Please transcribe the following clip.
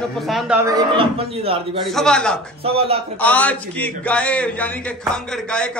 पसंद आवे 1,25,000 दी गाड़ी। 1.25 लाख। 1.25 लाख। आज की गाय यानी कि खांगड़ गाय का।